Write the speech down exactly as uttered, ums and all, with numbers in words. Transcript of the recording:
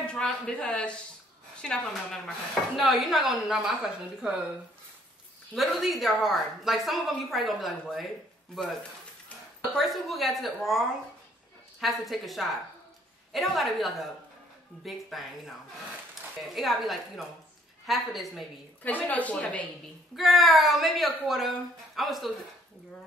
Drunk because she's not gonna know none of my questions. No, you're not gonna know my questions because literally they're hard. Like some of them you probably gonna be like, what? But the person who gets it wrong has to take a shot. It don't gotta be like a big thing, you know. It gotta be like, you know, half of this maybe. Cause you know she a baby. Girl, maybe a quarter. I was still, girl.